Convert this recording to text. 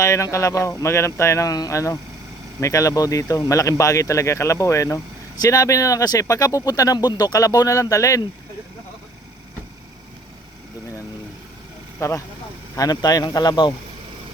Tayo ng kalabaw. Maghanap tayo ng ano, may kalabaw dito. Malaking bagay talaga kalabaw eh, no? Sinabi na lang kasi, pagka pupunta ng bundok, kalabaw na lang dalhin. Duminan. Tara, hanap tayo ng kalabaw.